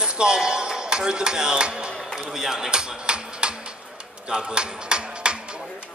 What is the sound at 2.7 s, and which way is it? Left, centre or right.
Music, right.